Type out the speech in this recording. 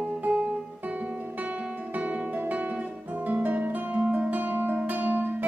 (no speech)